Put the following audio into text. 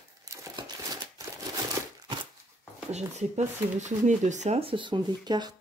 Je ne sais pas si vous vous souvenez de ça, ce sont des cartes.